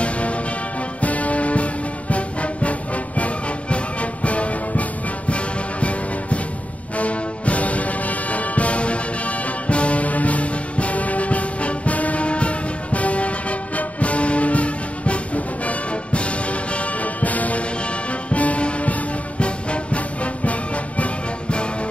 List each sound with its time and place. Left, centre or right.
0.0 s music: left
3.7 s music: left